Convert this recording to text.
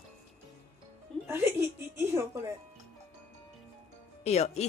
あれ、いいのこれ。いいよ。い。